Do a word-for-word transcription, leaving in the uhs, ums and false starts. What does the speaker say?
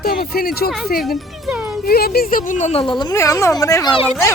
Ama seni çok sevdim. Rüya, biz de bundan alalım. Rüya, ne olur ev alalım. Ev.